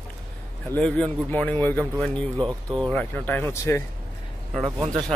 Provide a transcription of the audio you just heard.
Hello everyone, good morning, welcome to my new vlog. তো right now time হচ্ছে 9:50।